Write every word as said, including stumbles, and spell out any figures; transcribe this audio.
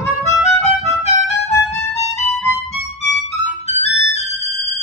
(no speech)